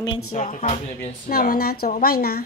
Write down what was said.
边吃啊。去那边吃。那我们拿走，我帮你拿。